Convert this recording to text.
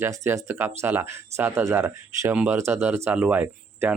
जास्तीत जास्त कापसाला 7100चा दर चालू आहे. त्या.